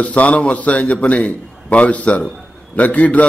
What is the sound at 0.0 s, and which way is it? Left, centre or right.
A man's voice, left.